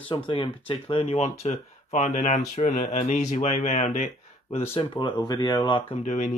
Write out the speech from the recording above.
Something in particular and you want to find an answer and an easy way around it with a simple little video like I'm doing.